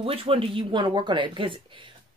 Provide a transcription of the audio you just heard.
Which one do you want to work on it? Because